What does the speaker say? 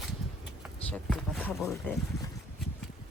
সত্যি কথা বলতে।